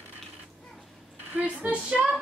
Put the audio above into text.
Christmas.